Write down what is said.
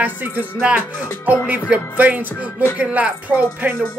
Cause now I'll leave your veins looking like propane. The